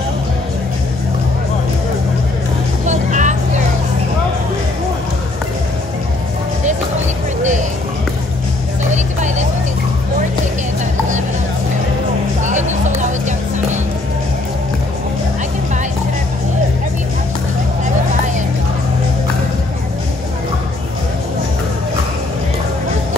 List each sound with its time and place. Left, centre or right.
2.9 s vehicle: right
8.9 s vehicle: right
12.4 s music: right